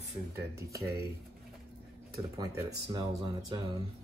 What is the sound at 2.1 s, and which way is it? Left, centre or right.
Speech, centre.